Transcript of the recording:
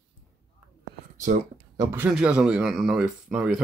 So now Patricia is not really a